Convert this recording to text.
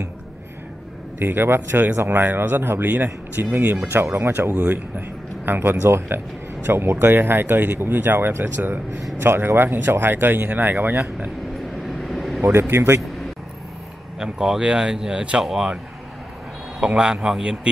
Thì các bác chơi cái dòng này nó rất hợp lý này, 90.000 một chậu, đóng vào chậu gửi này, hàng thuần rồi đấy. Chậu một cây hay hai cây thì cũng như nhau, em sẽ chọn cho các bác những chậu hai cây như thế này các bác nhé. Đấy. Hồ điệp Kim Vinh. Em có cái chậu phong lan Hoàng Yến Tím.